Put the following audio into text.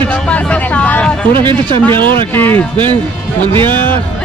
Pura gente chambeadora aquí. Ven, buen día.